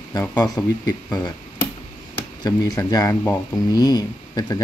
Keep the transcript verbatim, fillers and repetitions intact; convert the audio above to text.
แล้วก็สวิตช์ปิดเปิด จะมีสัญญาณบอกตรงนี้เป็นสัญญาณ